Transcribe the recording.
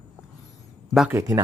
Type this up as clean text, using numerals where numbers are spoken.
Bakit?